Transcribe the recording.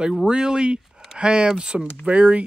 They really have some very